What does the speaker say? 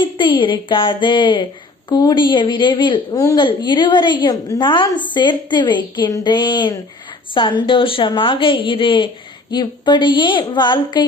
இருக்காது. கூடிய விரைவில் உங்கள் இருவரையும் நான் சேர்த்து வைக்கின்றேன். சந்தோஷமாக இரு. இப்படியே வாழ்க்கை.